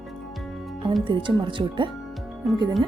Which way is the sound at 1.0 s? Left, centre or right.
Centre.